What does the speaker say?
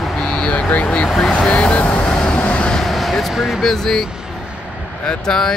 Would be greatly appreciated. It's pretty busy at times.